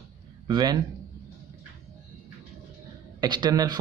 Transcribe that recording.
When external